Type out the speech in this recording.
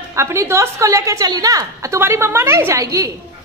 अपनी दोस्त को लेके चली ना, तुम्हारी मम्मा नहीं जाएगी?